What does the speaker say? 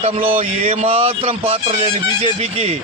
ఏమాత్రం పాత్ర లేని బీజేపీకి.